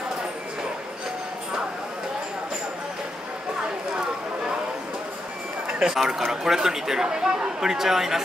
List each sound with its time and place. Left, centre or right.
5.9 s speech: centre